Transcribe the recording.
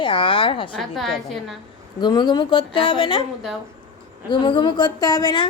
আর হাসি দিতে হবে না। ঘুমু ঘুমু করতে হবে না, ঘুমু ঘুমু করতে হবে না।